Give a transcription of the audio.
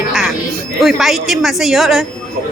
อ่ะ อุ้ยไปจิ้มมาซะเยอะเลย